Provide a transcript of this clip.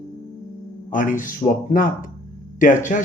आणि स्वप्नात त्याच्या.